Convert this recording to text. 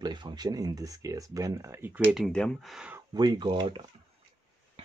Function in this case. When equating them, we got.